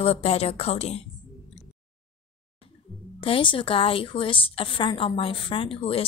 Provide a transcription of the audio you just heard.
With better coding. There is a guy who is a friend of my friend who is